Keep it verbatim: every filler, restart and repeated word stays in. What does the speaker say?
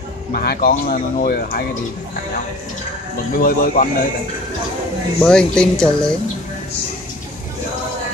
Mà hai con là ngồi ở hai cái điểm khác nhau, vẫn bơi bơi bơi quanh đây. Bơi tìm chỗ lên.